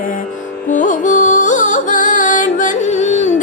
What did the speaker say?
கூவுவான் வந்து.